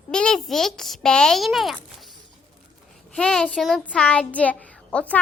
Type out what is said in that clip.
Bilezik ve yine yap. He, şunun tacı. O.